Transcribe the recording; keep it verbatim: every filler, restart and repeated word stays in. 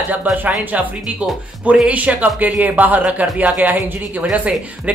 जब शाहीन शाह अफरीदी को पूरे एशिया कप के लिए बाहर कर दिया गया है इंजरी की वजह से।